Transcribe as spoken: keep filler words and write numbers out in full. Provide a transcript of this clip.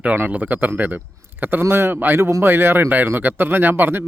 ആണുള്ളത് ഖത്തറിന്റേത്. ഖത്തറിന് അതിന് മുമ്പ് അതിലേറെ ഉണ്ടായിരുന്നു. ഖത്തറിനെ ഞാൻ പറഞ്ഞിട്ടുണ്ട്.